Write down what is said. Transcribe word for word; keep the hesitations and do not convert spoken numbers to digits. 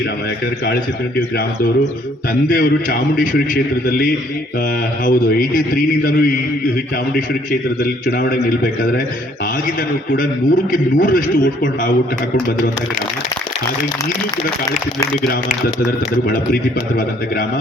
ಗ್ರಾಮ. ಯಾಕಂದ್ರೆ ಕಾಳಸಿದ್ದನಹುಂಡಿ ಗ್ರಾಮದವರು, ತಂದೆಯವರು ಚಾಮುಂಡೇಶ್ವರಿ ಕ್ಷೇತ್ರದಲ್ಲಿ, ಆ, ಹೌದು, ಏಯ್ಟಿ ತ್ರೀನಿಂದನೂ ಈ ಚಾಮುಂಡೇಶ್ವರಿ ಕ್ಷೇತ್ರದಲ್ಲಿ ಚುನಾವಣೆಗೆ ನಿಲ್ಬೇಕಾದ್ರೆ ಆಗಿಂದನೂ ಕೂಡ ನೂರಕ್ಕೆ ನೂರರಷ್ಟು ಓಟ್ಕೊಂಡು ಆ ಓಟ್ ಹಾಕೊಂಡು ಬಂದಿರುವಂತ ಗ್ರಾಮ. ಹಾಗಾಗಿ ಈಗಲೂ ಕೂಡ ಕಾಳಸಿದ್ದನಹುಂಡಿ ಗ್ರಾಮ ಅಂತಂತಂದ್ರೆ ತಂದೆ ಬಹಳ ಪ್ರೀತಿ ಪಾತ್ರವಾದಂತ ಗ್ರಾಮ.